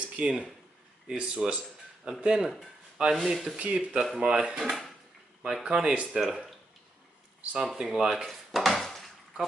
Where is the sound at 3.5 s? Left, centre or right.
Right.